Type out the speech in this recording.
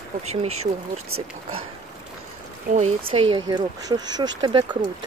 В общем, ищу огурцы пока. Ой, і цей огірок. Що ж тебе круто?